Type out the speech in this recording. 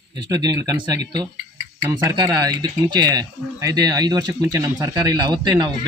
ಎಷ್ಟೋ ದಿನಗಳ ಕನಸಾಗಿತ್ತು. ನಮ್ಮ ಸರ್ಕಾರ ಇದಕ್ಕೆ ಮುಂಚೆ 5 ವರ್ಷಕ್ಕೆ ಮುಂಚೆ ನಮ್ಮ ಸರ್ಕಾರ ಇಲ್ಲ, ಅವತ್ತೇ ನಾವು.